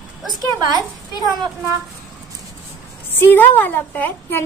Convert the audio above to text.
उसके बाद फिर हम अपना सीधा वाला पैर यानी।